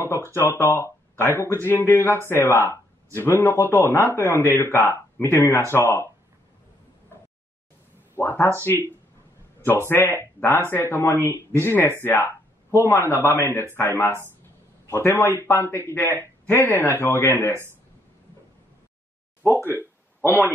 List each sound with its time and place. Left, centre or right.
0.3 s speech: left
8.2 s a man's voice: left
19.5 s a sound: right
20.2 s speech: left